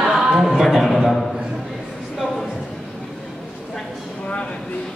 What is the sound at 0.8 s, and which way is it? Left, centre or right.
Speech, centre.